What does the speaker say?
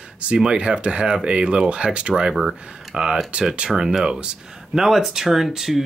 So you might have to have a little hex driver to turn those. Now let's turn to